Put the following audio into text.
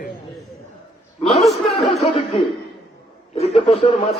মানুষ মেরে ফেলছে ওদিক দিয়ে, এদিক দিয়ে প্রশ্ন মাছ।